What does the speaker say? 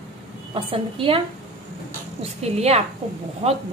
पसंद किया, उसके लिए आपको बहुत।